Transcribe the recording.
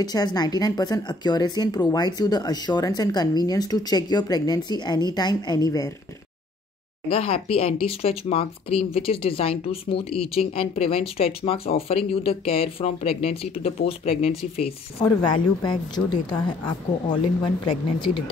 Which has 99% accuracy and provides you the assurance and convenience to check your pregnancy anytime, anywhere. Mega Happy Anti-Stretch Marks Cream, which is designed to smooth itching and prevent stretch marks, offering you the care from pregnancy to the post-pregnancy phase. और value pack जो देता है आपको all in one pregnancy.